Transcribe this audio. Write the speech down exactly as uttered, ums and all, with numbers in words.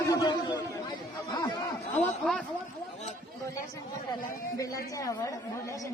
भोल्या शंकराला बेलाची आवड, भोल्या.